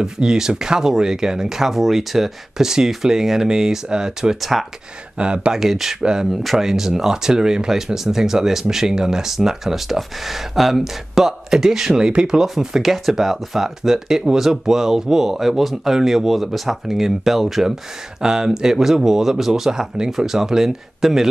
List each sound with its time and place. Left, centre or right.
0.0 s speech: centre
4.4 s speech: centre
5.1 s speech: right
5.5 s speech: centre; by 12.4 s right
12.4 s speech: centre
18.2 s speech: centre